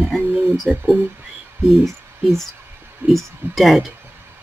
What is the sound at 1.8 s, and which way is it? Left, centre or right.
Speech, centre.